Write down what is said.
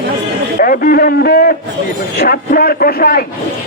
অবিলম্বে শাপলার কসাই।